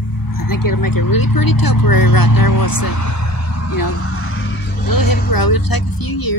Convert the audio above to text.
I think it'll make a really pretty topiary right there once it, you know, a little heavy grow. It'll take a few years.